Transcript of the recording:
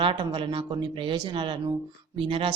రావటం వలన కొన్ని ప్రయోజనాలను మీనరాశి.